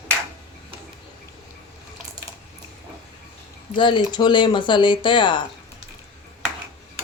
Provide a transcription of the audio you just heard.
झाले छोले मसाले तयार.